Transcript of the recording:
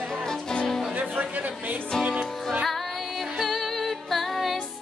They're freaking amazing. I hurt myself.